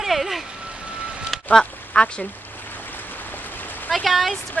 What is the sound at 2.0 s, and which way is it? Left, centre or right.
Speech, left.